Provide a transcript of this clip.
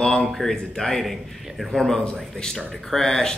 Long periods of dieting and hormones, like they start to crash.